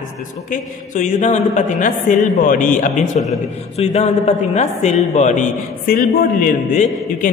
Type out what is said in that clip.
This, okay. So இதுதான் வந்து பார்த்தீங்கன்னா செல் பாடி அப்படின்னு சொல்கிறது. ஸோ இதுதான் வந்து பார்த்தீங்கன்னா செல் பாடி. செல் பாடியிலேருந்து you can